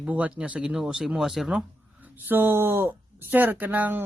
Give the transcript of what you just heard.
Buhat niya sa Ginoo sa imuha, sir, no? So sir, kanang.